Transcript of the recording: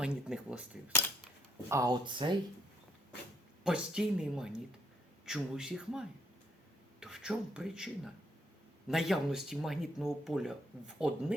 Магнітних властивостей. А оцей постійний магніт чомусь їх має. То в чому причина наявності магнітного поля в одних?